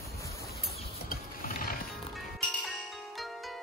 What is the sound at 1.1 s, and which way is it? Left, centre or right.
Mechanisms, left.